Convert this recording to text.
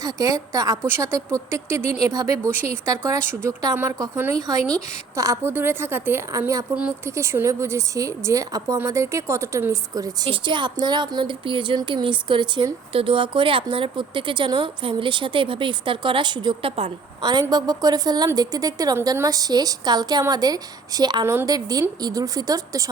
থাকে। তা আপুর সাথে প্রত্যেকটি দিন এভাবে বসে ইফতার করার সুযোগটা আমার কখনোই হয়নি। তো আপু দূরে থাকাতে আমি আপুর মুখ থেকে শুনে বুঝেছি যে আপু আমাদেরকে কতটা মিস করেছে। নিশ্চয়ই আপনারা আপনাদের প্রিয়জনকে মিস করেছেন। তো দোয়া করে আপনারা প্রত্যেকে যেন ফ্যামিলির সাথে এভাবে ইফতার করার সুযোগটা পান। অনেক বকবক করে ফেললাম, দেখতে দেখতে রমজান মাস শেষ। কালকে আমাদের সে আনন্দের দিন ঈদুল ফিতর। তো।